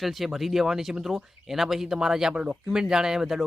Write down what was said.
છે ભરી દેવાની છે મિત્રો. એના પછી તમારા જે આપણે ડોક્યુમેન્ટ જાણે એ બધા.